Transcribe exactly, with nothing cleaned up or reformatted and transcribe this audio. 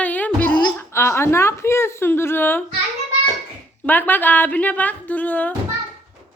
Birini... Aa, ne yapıyorsun Duru? Anne bak. Bak bak abine bak Duru. Bak.